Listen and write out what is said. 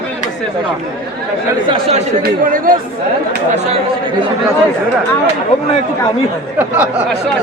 480 টাকা। একটু কমই হবে।